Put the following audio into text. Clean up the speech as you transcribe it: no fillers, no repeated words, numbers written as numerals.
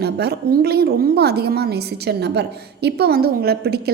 நபர், உங்களையும் ரொம்ப அதிகமாக நேசித்த நபர் இப்போ வந்து உங்களை பிடிக்கல.